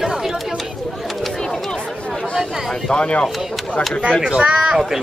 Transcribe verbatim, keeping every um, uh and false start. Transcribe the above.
Antonio, sacrificio. Ottimo.